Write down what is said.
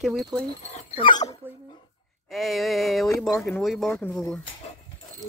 Can we play? Can we play now? Hey, hey, hey, what you barking? What you barking for?